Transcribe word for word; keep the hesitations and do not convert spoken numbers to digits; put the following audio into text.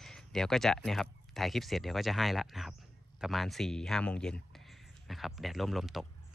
เดี๋ยวก็จะเนี่ยครับถ่ายคลิปเสร็จเดี๋ยวก็จะให้ละนะครับ ประมาณสี่ห้าโมงเย็น นะครับแดดร่มลมตก